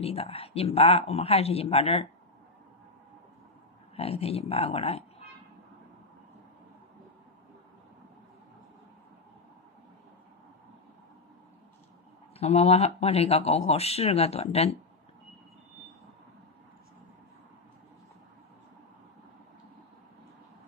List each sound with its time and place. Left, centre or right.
0.0 s speech: left
3.9 s speech: left
12.4 s speech: left